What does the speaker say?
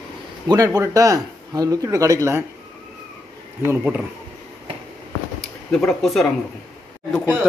Good night போட்டுட்டேன். அது liquid கிடைக்கல, இது ஒன்று போட்டுறேன். இது போட்டால் கொசு வராமல் இருக்கும். இது கொடுத்த.